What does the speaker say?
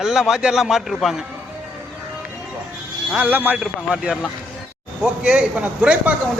எல்லாம் வாத்தியார்லாம் மாட்டிருப்பாங்க. எல்லாம் மாட்டிருப்பாங்க வாத்தியார்லாம். ஓகே, இப்போ நான் துரைப்பாக்கம் வந்து.